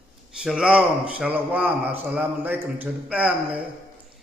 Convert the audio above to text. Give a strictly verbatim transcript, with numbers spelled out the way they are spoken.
Shalom, shalom, assalamu alaikum to the family.